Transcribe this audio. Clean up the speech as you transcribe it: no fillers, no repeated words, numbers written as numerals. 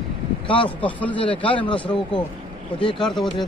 کار خو په خپل ځای دی، کار یې هم راسره وکړو، خو دې کار ته ودرېدل.